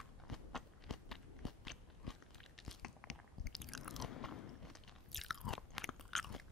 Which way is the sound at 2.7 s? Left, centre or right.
Left.